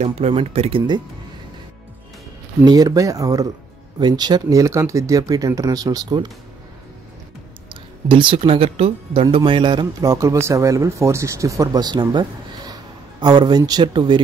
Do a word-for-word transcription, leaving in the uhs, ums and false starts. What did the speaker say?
Employment పెరిగింది. Near by our venture Neelakanth Vidyapeeth International School. Dilsukh Nagar to Dandu Mailaram local bus available, four sixty four bus number. Our venture to very.